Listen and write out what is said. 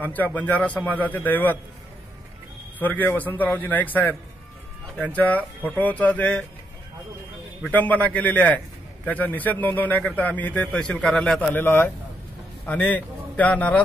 आमच्या बंजारा समाजाचे दैवत स्वर्गीय वसंतरावजी नाईक साहेब यांच्या फोटोचा जे विटंबना केलेली आहे त्याचा निषेध नोंदवण्याकरिता आम्ही इथे तहसील कार्यालयात आलेलो आहे आणि त्या नाराज.